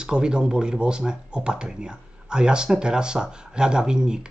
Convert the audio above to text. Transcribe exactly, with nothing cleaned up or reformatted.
S covidom boli rôzne opatrenia. A jasné, teraz sa hľadá vinník.